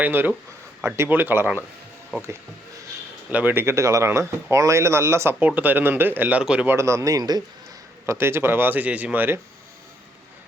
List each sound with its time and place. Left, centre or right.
0.0 s speech: right
2.1 s speech: centre
3.2 s speech: right
3.5 s speech: right
5.4 s speech: right
6.4 s speech: centre
6.7 s a man's voice: right
8.0 s speech: right